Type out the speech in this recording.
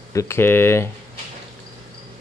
이렇게.